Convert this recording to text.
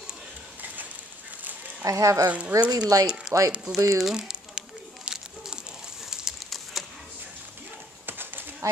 I have a really light, light blue. I